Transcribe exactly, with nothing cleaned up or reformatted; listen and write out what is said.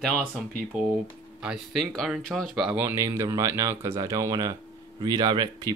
There are some people I think are in charge, but I won't name them right now because I don't want to redirect people.